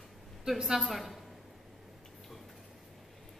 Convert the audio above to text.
Dur, sen sordun.